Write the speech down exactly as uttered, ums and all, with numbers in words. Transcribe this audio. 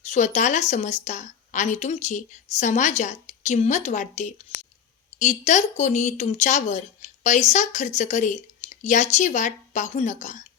स्वतःला समजता आणि तुमची समाजात किंमत वाढते. इतर कोणी तुमच्यावर पैसा खर्च करेल याची वाट पाहू नका.